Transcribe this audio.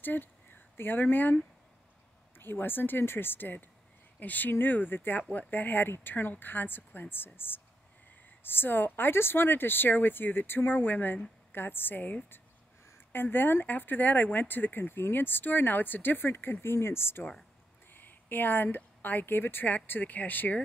The other man, he wasn't interested. And she knew that that had eternal consequences. So I just wanted to share with you that two more women got saved. And then after that, I went to the convenience store. Now it's a different convenience store. And I gave a tract to the cashier.